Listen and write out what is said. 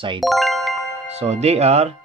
So they are